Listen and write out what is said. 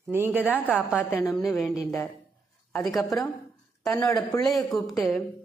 நீங்க தான் காப்பாத்தணும்னு வேண்டிண்டார். அதுக்கப்புறம் தன்னோட பிள்ளைய கூப்பிட்டு,